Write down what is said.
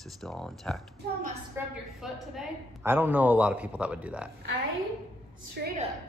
Is still all intact. Tell them I scrubbed your foot today. I don't know a lot of people that would do that. I straight up.